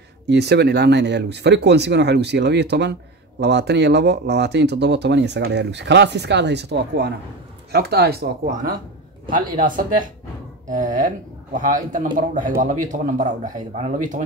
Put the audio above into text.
iyo 7 ilaa 9 ayaa lagu siiyey. Frequency-gana waxaa lagu siiyey 12, 22, 27, 19 ayaa lagu siiyey. Classeska aad haysato waa kuwaana, xogta aad haysato waa kuwaana. 1 ilaa 3 waxaa inta number udhexeyd waa 12 number udhexeyd, macnaa 12.